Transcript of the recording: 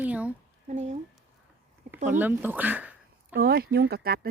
เหนียว มาแนว ฝนเริ่มตกแล้ว โอ้ย ยุงกะกัด